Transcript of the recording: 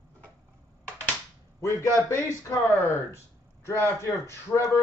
We've got base cards. Draft here of Trevor